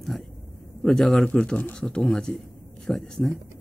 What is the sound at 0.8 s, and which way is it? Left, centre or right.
Speech, centre.